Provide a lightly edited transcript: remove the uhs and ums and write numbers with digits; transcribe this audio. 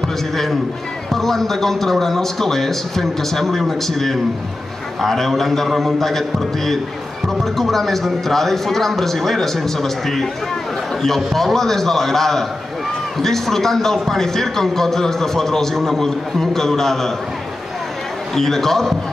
President, parlant de com trauran els calés fent que sembli un accident. Ara hauran de remuntar aquest partit, però per cobrar més d'entrada hi fotran brasilera sense vestit. I el poble des de la grada, disfrutant del pan i circ en comptes de fotre'ls una mocadorada. I de cop,